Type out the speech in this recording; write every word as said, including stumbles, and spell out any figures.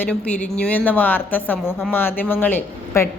പിരിഞ്ഞു എന്ന വാർത്ത സമൂഹമാധ്യമങ്ങളിൽ.